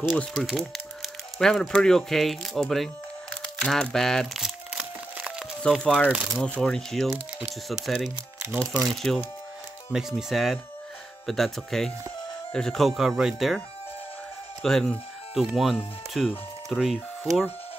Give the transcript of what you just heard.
Cool, it's pretty cool. We're having a pretty okay opening. Not bad. So far, no Sword and Shield, which is upsetting. No Sword and Shield makes me sad, but that's okay. There's a code card right there. Let's go ahead and do 1, 2, 3, 4.